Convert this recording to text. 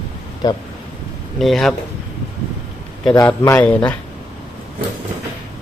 กับ นี่ครับ กระดาษใหม่นะ